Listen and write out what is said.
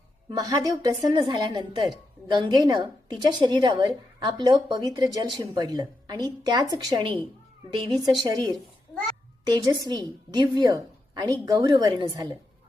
महादेव प्रसन्न झाल्यानंतर गंगेनं तिच्या शरीरावर आपलं पवित्र जल शिंपडलं आणि त्याच क्षणी देवीचं शरीर तेजस्वी, दिव्य आणि गौरवर्ण झालं.